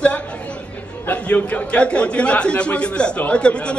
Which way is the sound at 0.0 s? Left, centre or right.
Left.